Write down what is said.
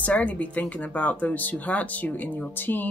Necessarily be thinking about those who hurt you in your teens.